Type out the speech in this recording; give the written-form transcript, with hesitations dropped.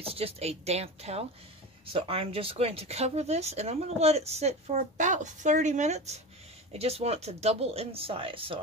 It's just a damp towel. So I'm just going to cover this and I'm going to let it sit for about 30 minutes. I just want it to double in size. So